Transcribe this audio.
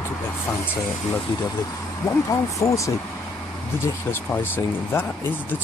Fanta, lovely dovely. £1.40. Ridiculous pricing. That is the